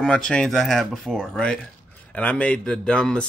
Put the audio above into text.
My chains I had before, right? And I made the dumb mistake.